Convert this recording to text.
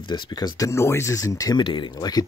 This because the noise is intimidating. Like, it